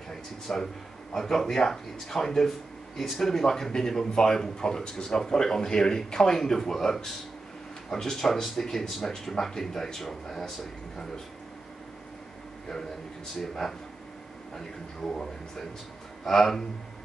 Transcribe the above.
So I've got the app, it's going to be like a minimum viable product because I've got it on here and it kind of works. I'm just trying to stick in some extra mapping data on there so you can kind of go in there and you can see a map and you can draw on it and things.